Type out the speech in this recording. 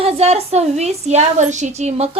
2026 या वर्षीची मकर.